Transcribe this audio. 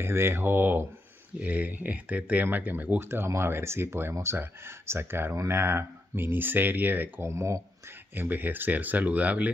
Les dejo este tema que me gusta. Vamos a ver si podemos sacar una miniserie de cómo envejecer saludable.